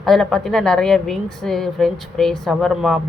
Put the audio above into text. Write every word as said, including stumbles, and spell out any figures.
அதில் பார்த்தீங்கன்னா நிறைய wings, French fries, shawarma.